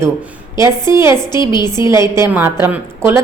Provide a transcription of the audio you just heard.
SC, ST, బీసీలైతే మాత్రం కుల.